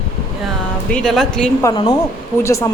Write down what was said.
வீடெல்லாம் க்ளீன் பண்ணணும், பூஜை.